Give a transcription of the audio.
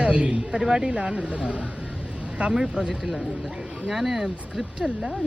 പരിപാടിയിലാണുള്ളത്, തമിഴ് പ്രൊജക്റ്റിലാണുള്ളത്. ഞാൻ സ്ക്രിപ്റ്റല്ല.